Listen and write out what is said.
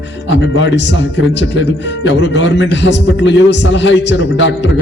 ఆమె బాడీ సహకరించట్లేదు. ఎవరో గవర్నమెంట్ హాస్పిటల్లో ఏదో సలహా ఇచ్చారు ఒక డాక్టర్.